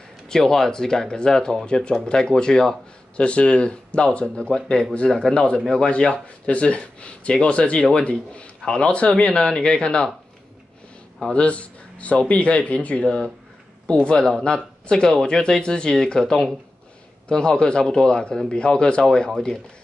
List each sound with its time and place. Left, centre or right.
0.3 s speech: centre
3.3 s speech: left
11.3 s speech: left